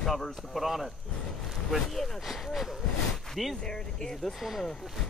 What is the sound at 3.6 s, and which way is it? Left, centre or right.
Speech, centre.